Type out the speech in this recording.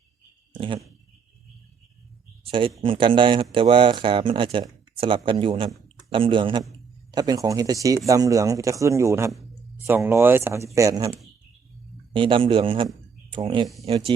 นี่ครับ ใช้เหมือนกันได้ครับ แต่ว่าขามันอาจจะสลับกันอยู่นะครับดำเหลืองครับ ถ้าเป็นของฮิตาชิดำเหลืองจะขึ้นอยู่นะครับ238นะครับ นี่ดำเหลืองนะครับของ LG.